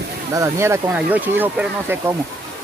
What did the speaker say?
La Daniela con la Yoshi dijo, pero no sé cómo.